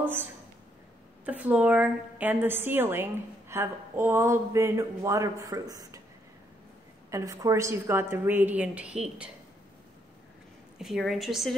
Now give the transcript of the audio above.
The floor and the ceiling have all been waterproofed. And of course, you've got the radiant heat. If you're interested